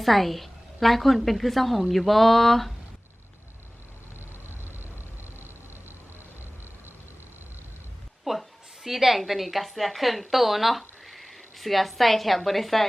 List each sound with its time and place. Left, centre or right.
0.0 s a woman's voice: centre
1.9 s a sound: centre
4.4 s vehicle: right
8.2 s a woman's voice: centre